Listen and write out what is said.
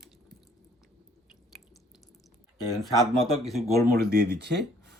স্বাদ মতো কিছু গোলমরিচ দিয়ে দিচ্ছি।